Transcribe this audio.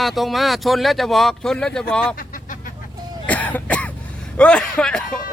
ตรงมาชนแล้วจะบอก ชนแล้วจะบอก